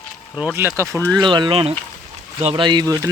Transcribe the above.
റോഡിലൊക്കെ ഫുള്ള് വെള്ളമാണ്. ഇതവിടെ ഈ വീട്ടിന്റെ.